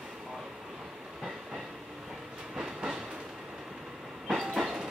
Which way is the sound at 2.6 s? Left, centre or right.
Right.